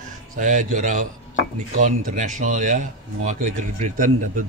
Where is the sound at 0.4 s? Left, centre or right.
Right.